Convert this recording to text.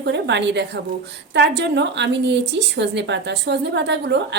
করে বানিয়ে দেখাবো। তার জন্য আমি নিয়েছি সজনে পাতা। সজনে পাতাগুলো